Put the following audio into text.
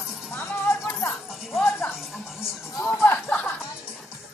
மாமா ஓடுதா ஓடுதா. சூப்பர்.